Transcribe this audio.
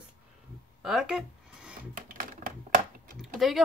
Like it. But there you go.